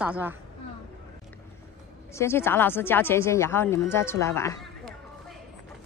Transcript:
是吧？嗯。先去找老师交钱先，然后你们再出来玩。